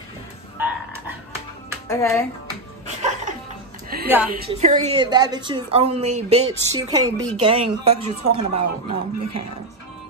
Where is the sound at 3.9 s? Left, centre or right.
Right.